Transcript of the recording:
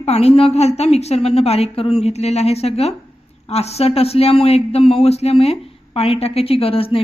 पाणी न घालता मिक्सरमधनं बारीक करून घेतलेलं आहे सगळं. आसट असल्यामुळे, एकदम मऊ असल्यामुळे पाणी टाकायची गरज नाही.